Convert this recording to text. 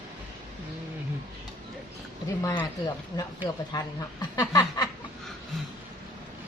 ที่มาเกือบเนาะเกือบประทันเนาะ